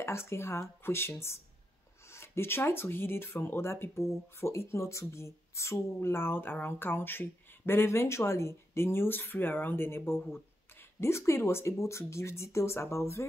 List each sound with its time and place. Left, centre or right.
0.0 s speech: left